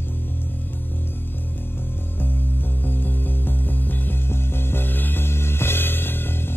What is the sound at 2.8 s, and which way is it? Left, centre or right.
Music, left.